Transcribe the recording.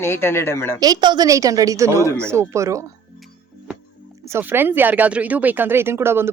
800 madam. 8800 ಇದು. ಹೌದು madam. Super. So friends, ಯಾರಿಗಾದ್ರೂ ಇದು ಬೇಕಂದ್ರೆ ಇದನ್ನ ಕೂಡ ಬಂದು.